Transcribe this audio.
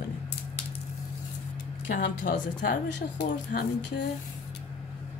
که هم تازه تر بشه خورد، همین که.